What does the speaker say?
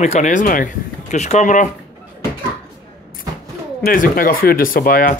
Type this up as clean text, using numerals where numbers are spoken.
Mika, nézd meg! Kis kamra. Nézzük meg a fürdőszobáját.